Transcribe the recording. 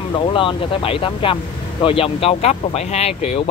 đổ lên cho tới 700-800. Rồi dòng cao cấp phải 2 triệu.